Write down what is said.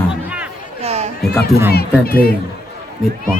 ให้กับพี่น้องแฟนเพลง มิตรหมอ